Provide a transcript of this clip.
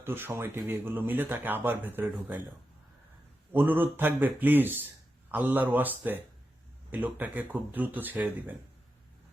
সময় টিভি এগুলো মিলে তাকে আবার ভেতরে ঢুকাইল। অনুরোধ থাকবে, প্লিজ আল্লাহর ওয়াস্তে এই লোকটাকে খুব দ্রুত ছেড়ে দিবেন।